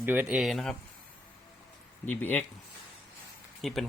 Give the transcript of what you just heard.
USA นะครับ DBX ที่เป็น